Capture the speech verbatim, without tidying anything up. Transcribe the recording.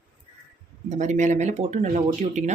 இந்த மாதிரி மேலே மேலே போட்டு நல்லா ஒட்டி விட்டிங்கன்னா.